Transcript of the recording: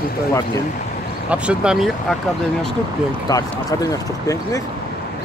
Dokładnie. A przed nami Akademia Sztuk Pięknych. Tak, Akademia Sztuk Pięknych.